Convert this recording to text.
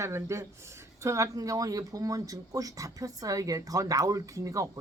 하는데 저 같은 경우는 이게 보면 지금 꽃이 다 폈어요. 이게 더 나올 기미가 없고.